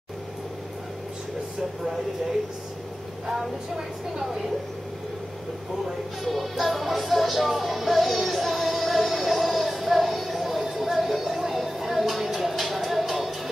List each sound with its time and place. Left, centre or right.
3.3 s speech: centre
6.2 s music: centre
10.6 s a sound: centre